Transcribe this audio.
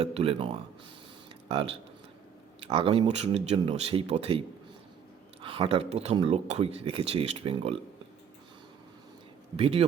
তুলে নেওয়া। আর আগামী মরশুমের জন্য সেই পথেই হাঁটার প্রথম লক্ষ্যই রেখেছে ইস্টবেঙ্গল। ভিডিও।